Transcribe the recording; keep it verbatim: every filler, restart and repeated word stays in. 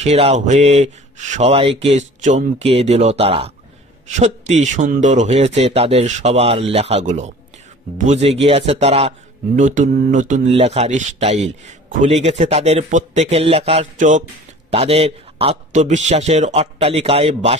সেরা হয়ে সবাইকে চমকে দিল তারা। সত্যি সুন্দর হয়েছে তাদের সবার লেখাগুলো। বুঝে গিয়েছে তারা নতুন নতুন লেখার স্টাইল। খুলে গেছে তাদের প্রত্যেকের লেখার চোখ। তাদের আত্মবিশ্বাসের অট্টালিকায় বাস।